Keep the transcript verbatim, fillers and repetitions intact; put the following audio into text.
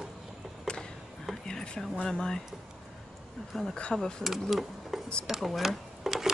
Uh, yeah, I found one of my, I found the cover for the blue speckleware.